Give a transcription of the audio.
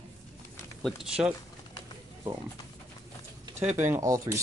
Clicked it shut. Boom. Taping all three.